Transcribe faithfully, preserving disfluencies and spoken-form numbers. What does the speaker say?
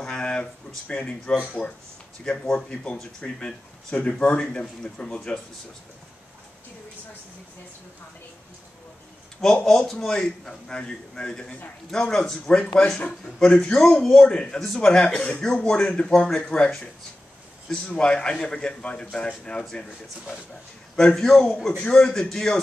Have expanding drug court to get more people into treatment, so diverting them from the criminal justice system. Do the resources exist to accommodate people who will be? Well, ultimately, no, now you, now you're getting, Sorry. no, no, it's a great question. But if you're a warden, now this is what happens, if you're a warden in Department of Corrections, this is why I never get invited back and Alexandra gets invited back. But if you're, if you're the D O